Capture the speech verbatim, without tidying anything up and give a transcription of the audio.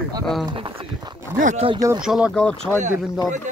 Nə tər gəlib uşaqlar qalıb çayın dibində.